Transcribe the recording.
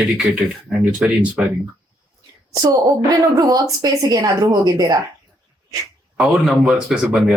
Dedicated and it's very inspiring. So ಒಬ್ರನ್ನೊಬ್ರು work space ಏನಾದ್ರೂ ಹೋಗಿದ್ದೀರಾ? ಅವ್ರು ನಮ್ ವರ್ಕ್ ಸ್ಪೇಸ್ ಬಂದಿದ್ದಾರೆ.